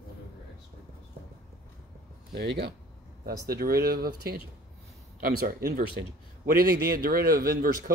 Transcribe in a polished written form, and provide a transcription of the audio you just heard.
1 over x squared plus 1. There you go. That's the derivative of tangent. I'm sorry, inverse tangent. What do you think the derivative of inverse